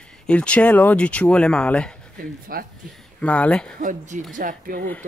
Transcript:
Il cielo oggi ci vuole male. Infatti. Male. Oggi già ha piovuto.